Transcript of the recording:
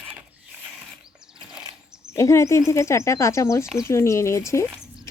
এখানে 3 থেকে 4টা কাঁচামরিচ কুচিও নিয়ে নিয়েছি।